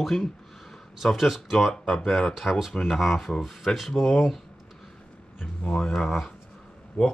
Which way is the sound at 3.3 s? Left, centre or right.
Centre.